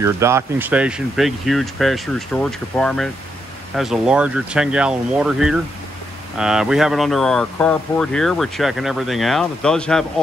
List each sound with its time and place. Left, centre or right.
0.0 s speech: centre